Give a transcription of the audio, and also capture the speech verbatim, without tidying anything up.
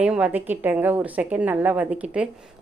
வதக்கிட்டேங்க. ஒரு செகண்ட் நல்லா வதக்கிட்டு.